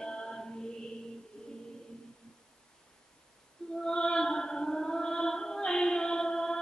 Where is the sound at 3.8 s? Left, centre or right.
Centre.